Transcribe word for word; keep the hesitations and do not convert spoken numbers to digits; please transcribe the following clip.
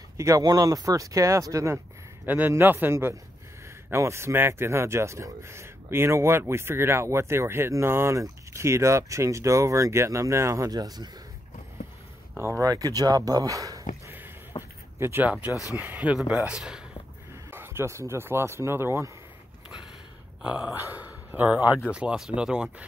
He got one on the first cast and then and then nothing, but that one smacked it, huh, Justin? But you know what? We figured out what they were hitting on and keyed up, changed over, and getting them now, huh, Justin? All right, good job, Bubba. Good job, Justin. You're the best. Justin just lost another one. Uh, or I just lost another one.